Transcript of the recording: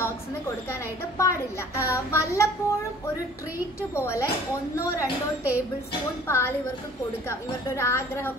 ഡോഗ്സിന് കൊടുക്കാനായിട്ട് പാടില്ല. വല്ലപ്പോഴും ഒരു ട്രീറ്റ് പോലെ 1-2 ടേബിൾ സ്പൂൺ പാൽ ഇവർക്ക് കൊടുക്കാം. ഇവരുടെ ഒരു ആഗ്രഹം.